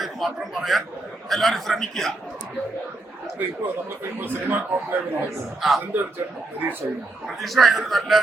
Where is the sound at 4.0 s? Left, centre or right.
Right.